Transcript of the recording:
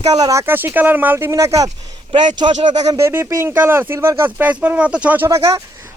Colour, আকাশি colour, মাল্টিমিনা কাজ, প্রায় 600 টাকা। দেখেন baby pink colour, silver কাজ, প্রাইস পড়বে মাত্র 600 টাকা।